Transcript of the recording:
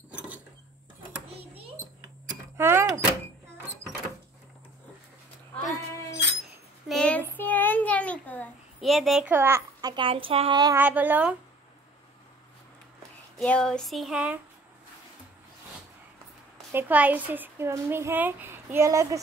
हाँ, ये देखो आकांक्षा है, हाय बोलो। ये ओसी है, देखो आयुषी की मम्मी है। ये लोग।